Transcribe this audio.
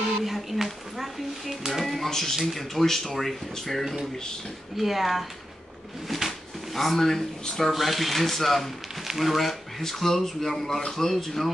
We have enough wrapping paper. Yeah, Monsters Inc. and Toy Story, his favorite movies. Yeah. I'm going to start wrapping his, I'm going to wrap his clothes. We got him a lot of clothes, you know.